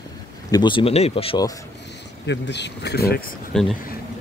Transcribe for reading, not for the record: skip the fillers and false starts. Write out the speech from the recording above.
Ne, wo ist jemand? Nee, pass schon auf. Ja, nicht Reflex. Ja. Nee.